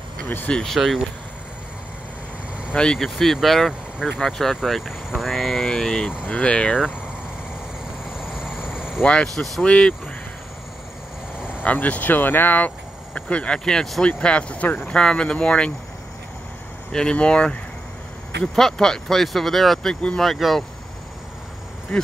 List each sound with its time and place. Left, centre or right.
0.5 s speech: centre
0.7 s speech: centre
2.7 s speech: centre
8.0 s vehicle: centre
9.0 s speech: centre
11.6 s speech: centre
16.9 s speech: centre
21.9 s speech: centre